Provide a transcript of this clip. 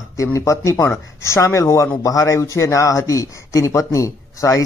તેમની પત્ની પણ સામેલ હોવાનું બહાર આવ્યું છે અને આ હતી તેની પત્ની સાહિ.